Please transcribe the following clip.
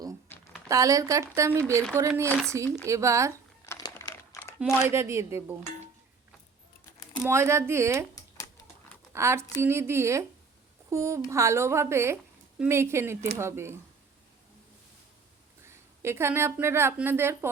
তালের কাঠটা আমি বের করে নিয়েছি। এবার ময়দা দিয়ে দেব। ময়দা দিয়ে আর চিনি দিয়ে খুব ভালোভাবে মেখে নিতে হবে। এখানে আপনারা আপনাদের